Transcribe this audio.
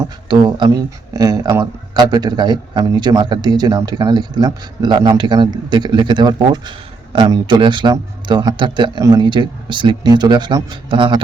তো আমি আমার কার্পেটের গায়ে আমি নিচে মার্কার দিয়ে যে নাম ঠিকানা লিখে দিলাম। নাম ঠিকানা লিখে দেওয়ার পর আমি চলে আসলাম। তো হাঁটতে হাঁটতে মানে যে স্লিপ নিয়ে চলে আসলাম। তো হাঁটা।